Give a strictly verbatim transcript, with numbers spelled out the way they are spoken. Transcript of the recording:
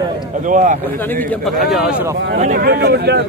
هذا واحد. إحنا نيجي جنبك حاجة يا أشرف.